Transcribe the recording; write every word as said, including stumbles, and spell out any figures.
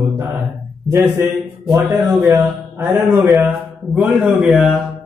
होता है। जैसे वाटर हो गया, आयरन हो गया, गोल्ड हो गया।